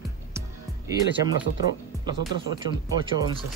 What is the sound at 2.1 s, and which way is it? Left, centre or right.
Speech, centre.